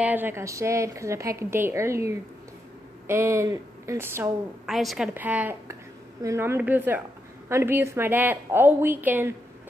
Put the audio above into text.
Like I said, because I packed a day earlier, and so I just gotta pack. And I'm gonna be with her. I'm gonna be with my dad all weekend.